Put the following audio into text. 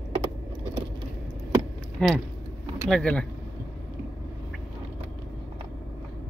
Lagi lah.